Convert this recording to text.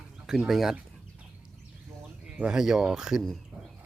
ขึ้นไปงัด แล้วให้ยอขึ้น